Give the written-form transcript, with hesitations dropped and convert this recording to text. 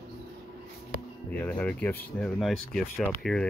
Yeah, they have a gift. They have a nice gift shop here. They